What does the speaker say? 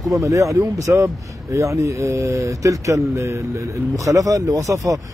عقوبه ماليه عليهم بسبب يعني تلك المخالفة اللي وصفها.